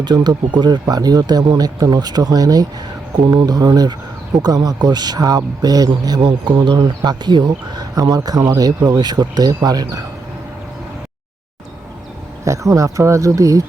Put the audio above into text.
পর্যন্ত পুকুরের পানিও তেমন একটা নষ্ট হয় নাই। কোনো ধরনের পোকামাকড়, সাপ, ব্যাঙ এবং কোনো ধরনের পাখিও আমার খামারে প্রবেশ করতে পারে না। এখন আপনারা যদি